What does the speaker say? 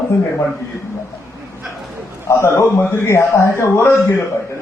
निर्माण केली तुम्ही. आता लोक म्हणतील की आता ह्याच्या वरच गेलं पाहिजे.